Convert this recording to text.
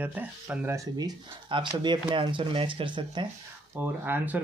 जाता है 15 से 20। आप सभी अपने आंसर मैच कर सकते हैं और आंसर।